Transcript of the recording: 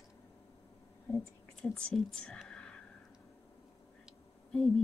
I think that's it. Maybe.